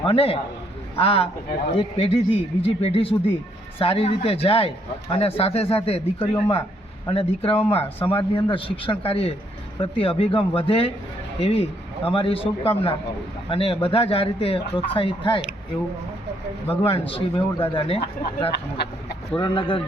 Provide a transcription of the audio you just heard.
અને આ એક પેઢીથી બીજી પેઢી સુધી સારી રીતે જાય અને સાથે સાથે દીકરીઓમાં અને દીકરાઓમાં સમાજની અંદર શિક્ષણ કાર્ય પ્રત્યે અભિગમ વધે એવી અમારી શુભકામના અને બધા જ આ રીતે પ્રોત્સાહિત થાય એવું ભગવાન શ્રી મેહુર દાદાને પ્રાર્થના. સુરેન્દ્રનગર.